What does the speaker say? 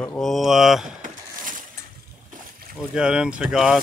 But we'll get into